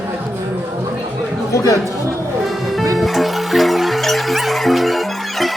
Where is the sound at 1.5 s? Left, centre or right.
Left.